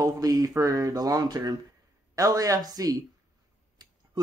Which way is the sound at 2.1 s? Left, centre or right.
Right.